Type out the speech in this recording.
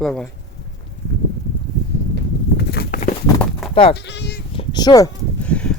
Впливай. Так, що?